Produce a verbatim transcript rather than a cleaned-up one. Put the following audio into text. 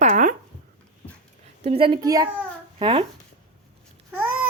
পা তুমি জানি কি হ্যাঁ।